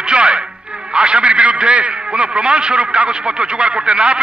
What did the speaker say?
জয় আসামির বিরুদ্ধে কোনো প্রমাণস্বরূপ কাগজপত্র জোগাড় করতে না।